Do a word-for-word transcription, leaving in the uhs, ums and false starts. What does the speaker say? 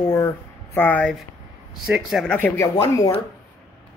Four, five, six, seven. Okay, we got one more.